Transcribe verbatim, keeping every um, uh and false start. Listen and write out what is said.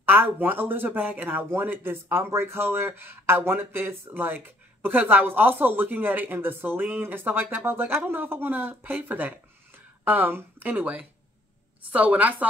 I want a lizard bag, and I wanted this ombre color. I wanted this, like, because I was also looking at it in the Celine and stuff like that. But I was like, I don't know if I want to pay for that. Um, anyway, so when I saw